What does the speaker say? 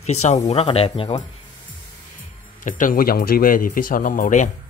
Phía sau cũng rất là đẹp nha các bác. Đặc trưng của dòng JB thì phía sau nó màu đen.